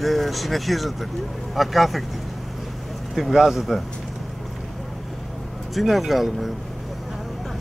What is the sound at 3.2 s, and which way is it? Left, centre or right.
Speech, centre.